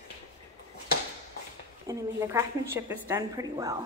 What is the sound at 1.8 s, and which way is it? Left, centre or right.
A woman's voice, centre.